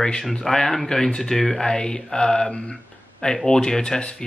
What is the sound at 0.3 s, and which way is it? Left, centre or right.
Mantra, centre.